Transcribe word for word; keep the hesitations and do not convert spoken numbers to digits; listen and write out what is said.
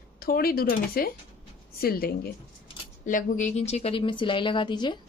थोड़ी दूर हम इसे सिल देंगे। लगभग एक इंच के करीब में सिलाई लगा दीजिए।